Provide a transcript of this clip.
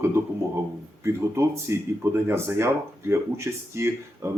Допомога в підготовці і подання заявок для участі в